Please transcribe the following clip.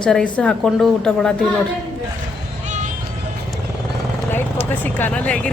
Rice ಹಾಕೊಂಡು ಊಟ ಮಾಡತ್ತೀವಿ ನೋಡ್ರಿ. ಲೈಟ್ ಫೋಕಸಿಗೆ ಕಾಣಲ್ಲ.